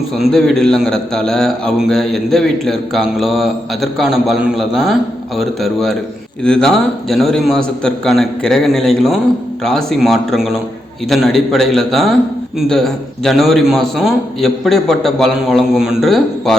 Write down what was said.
சொந்த வீடு இல்லைங்கிறதால அவங்க எந்த வீட்டில் இருக்காங்களோ அதற்கான பலன்களை தான் அவர் தருவார். இதுதான் ஜனவரி மாதத்திற்கான கிரக நிலைகளும் ராசி மாற்றங்களும். இதன் அடிப்படையில் தான் இந்த ஜனவரி மாதம் எப்படிப்பட்ட பலன் வழங்கும் என்று.